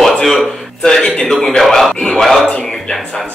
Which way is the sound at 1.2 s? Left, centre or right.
Centre.